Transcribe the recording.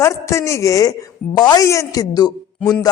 ಕರ್ತನಿಗೆ ಬಾಯಿಯಂತಿದ್ದು.